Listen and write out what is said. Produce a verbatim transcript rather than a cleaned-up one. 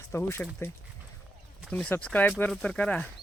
होऊ शकते. तुम्ही सबस्क्राईब करत तर करा.